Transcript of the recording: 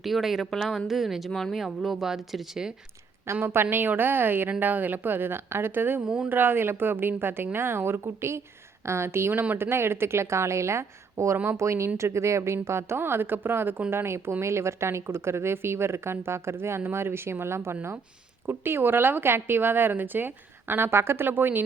குட்டியோட இறப்பெல்லாம் வந்து நிஜமாலுமே அவ்வளோ பாதிச்சிருச்சு. நம்ம பண்ணையோட இரண்டாவது இழப்பு அதுதான். அடுத்தது மூன்றாவது இழப்பு அப்படின்னு பார்த்திங்கன்னா, ஒரு குட்டி தீவனம் மட்டும்தான் எடுத்துக்கல, காலையில் ஓரமாக போய் நின்றுருக்குது அப்படின்னு பார்த்தோம். அதுக்கப்புறம் அதுக்குண்டான எப்போவுமே லிவர் டானிக் கொடுக்கறது, ஃபீவர் இருக்கான்னு பார்க்குறது, அந்த மாதிரி விஷயமெல்லாம் பண்ணோம். குட்டி ஓரளவுக்கு ஆக்டிவாக தான் இருந்துச்சு. ஆனால் பக்கத்தில் போய்